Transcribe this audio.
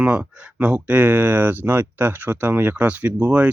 Могли знати те, що там якраз відбувається.